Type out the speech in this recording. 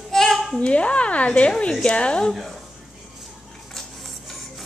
Yeah, there we go.